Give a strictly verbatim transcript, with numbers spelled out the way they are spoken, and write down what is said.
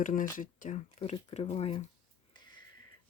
Мирне життя перекриваю.